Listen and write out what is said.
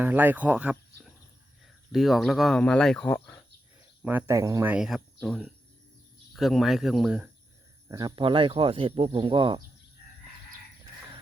ไล่เคาะครับ รื้อออกแล้วก็มาไล่เคาะ มาแต่งใหม่ครับนู่น เครื่องไม้เครื่องมือ นะครับ พอไล่เคาะเสร็จปุ๊บผมก็